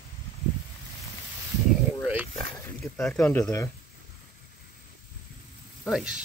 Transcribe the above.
All right, you get back under there. Nice.